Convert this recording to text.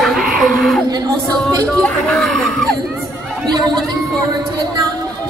For you, and also thank you for giving that hint. We are looking forward to it now.